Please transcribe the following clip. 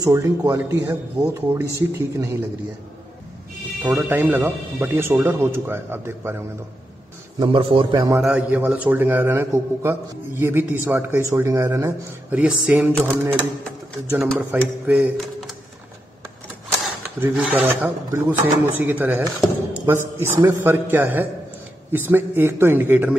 Soldering quality है वो थोड़ी सी ठीक नहीं लग रही है, थोड़ा टाइम लगा बट ये सोल्डर हो चुका है, आप देख पा रहे होंगे। तो नंबर 4 पे हमारा ये वाला सोल्डरिंग आयरन है कुकू का, ये भी 30 वाट का ही सोल्डरिंग आयरन है। और ये सेम जो हमने अभी जो नंबर 5 पे रिव्यू करा था बिल्कुल सेम उसी की तरह है, बस इसमें फ़र्क क्या है, इसमें एक तो इंडिकेटर।